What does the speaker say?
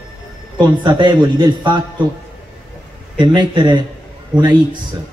Consapevoli del fatto che mettere una X.